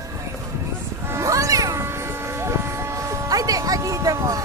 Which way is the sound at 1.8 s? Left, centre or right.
Right.